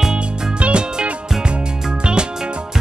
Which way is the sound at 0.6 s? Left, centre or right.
Right.